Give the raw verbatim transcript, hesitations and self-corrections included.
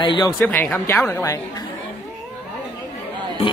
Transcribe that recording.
Đây vô xếp hàng thăm cháu nè các bạn.